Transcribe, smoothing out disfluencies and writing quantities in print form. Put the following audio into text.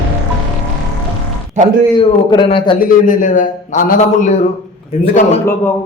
తండ్రి ఒక్కడైనా, తల్లి లేనే లేదా, నా అన్నదమ్ములు లేరు, ఎందుకమ్మా? ఒంట్లో బాగు.